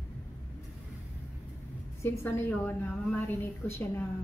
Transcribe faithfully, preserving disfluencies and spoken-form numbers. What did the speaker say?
Since ano yun, uh, mamarinate ko siya ng